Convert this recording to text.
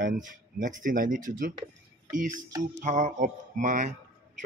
And next thing I need to do is to power up my.